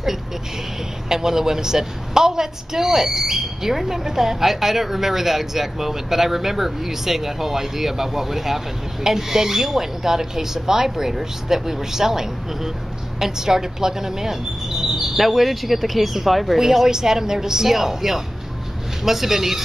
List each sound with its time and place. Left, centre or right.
1.0 s a woman's voice: centre
16.5 s a woman's voice: centre
17.6 s a woman's voice: centre